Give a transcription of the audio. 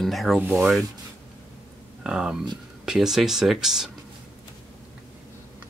Harold Lloyd, PSA 6.